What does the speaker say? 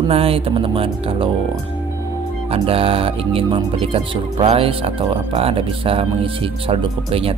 Tunai teman-teman. Kalau Anda ingin memberikan surprise atau apa, Anda bisa mengisi saldo GoPay-nya.